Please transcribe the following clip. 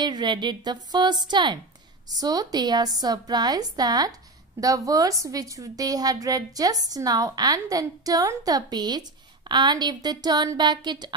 Read it the first time. So they are surprised that the words which they had read just now and then turned the page, and if they turn back it